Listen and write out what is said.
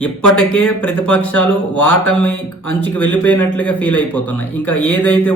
ఇప్పటికే ప్రతిపక్షాలు ఓటమి అంచుకి వెళ్ళిపోయినట్లుగా ఫీల్ అయిపోతున్నాయి. ఇంకా ఏదైతే